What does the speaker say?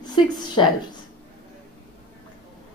6 shelves.